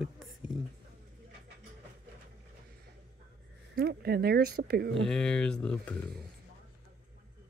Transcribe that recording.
Let's see. Oh, and there's the poo. There's the poo.